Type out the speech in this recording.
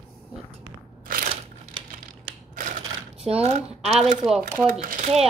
So I was recording here.